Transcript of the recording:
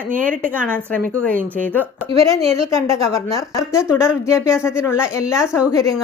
നേരിട്ട് കാണാൻ ശ്രമിക്കുകയും ചെയ്തു. ഇവരെ നേരിൽ കണ്ട ഗവർണർ അവർക്ക് തുടർ വിദ്യാഭ്യാസത്തിനുള്ള എല്ലാ സൗകര്യങ്ങളും